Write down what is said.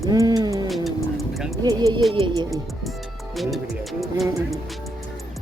그냥 예. 그래야지.